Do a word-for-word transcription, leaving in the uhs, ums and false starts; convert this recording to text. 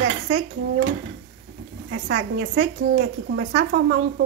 É sequinho, essa aguinha sequinha aqui, começar a formar um pouco.